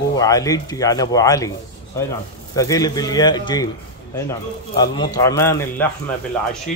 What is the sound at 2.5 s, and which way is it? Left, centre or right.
Speech, centre.